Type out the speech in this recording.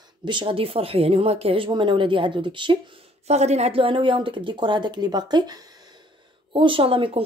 باش غادي يفرحوا، يعني هما كيعجبهم أنا ولادي يعدلوا داكشي، فغادي نعدلوا أنا وياهم داك الديكور هذاك اللي باقي، وان شاء الله ما يكون.